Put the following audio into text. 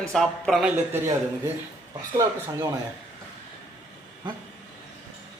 சாப்பிட்றானா இல்லை தெரியாது எனக்கு. பசங்களாக சங்கவனாயா?